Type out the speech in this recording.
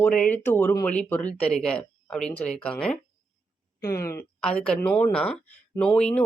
ஓரெழுத்து ஒரு மொழி பொருள் தருக அப்படின்னு சொல்லியிருக்காங்க. அதுக்கு நோனா நோயின்னு.